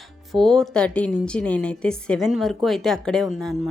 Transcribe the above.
4:30 నుంచి నేనైతే 7 వరకు అయితే అక్కడే ఉన్నాను అనమాట.